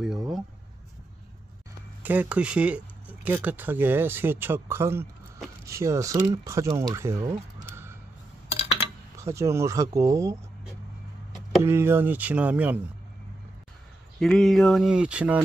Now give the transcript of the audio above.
깨끗하게 세척한 씨앗을 파종을 해요. 파종을 하고 1년이 지나면